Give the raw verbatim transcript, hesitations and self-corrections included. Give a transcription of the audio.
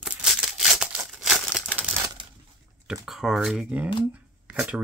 Dakari again. Had to